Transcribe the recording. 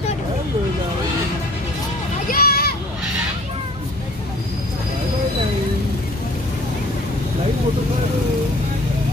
Hello. Bye bye. Live photo.